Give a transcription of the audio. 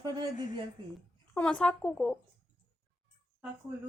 দিবি আর কি। আমার সাক্কু কো। কাকু।